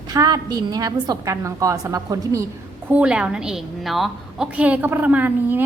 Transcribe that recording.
ธาตุดินนะคะพฤษภกันย์มังกรสำหรับคนที่มีคู่แล้วนั่นเองเนาะโอเคก็ประมาณนี้.